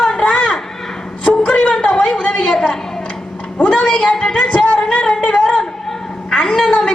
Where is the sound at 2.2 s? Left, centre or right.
Left.